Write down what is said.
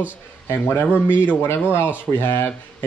And whatever meat or whatever else we have.